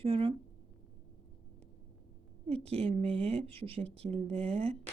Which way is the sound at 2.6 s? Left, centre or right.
Right.